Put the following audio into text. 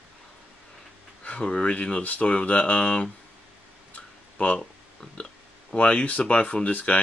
We already know the story of that. But what I used to buy from this guy.